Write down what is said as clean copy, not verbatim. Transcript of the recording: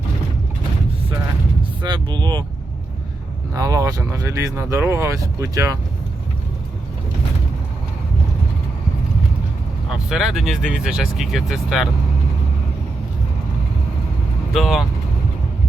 Все було налажено. Желізна дорога ось путя. А всередині, дивіться, ще скільки цистерн. Да.